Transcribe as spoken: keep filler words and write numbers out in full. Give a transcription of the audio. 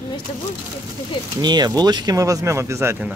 Вместо булочки? Не, булочки мы возьмем обязательно.